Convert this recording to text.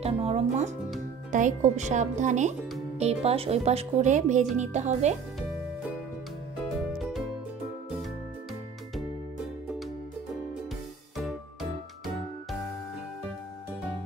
এটা নরম মাছ, তাই খুব সাবধানে এই পাশ ওই পাশ করে ভেজে নিতে হবে।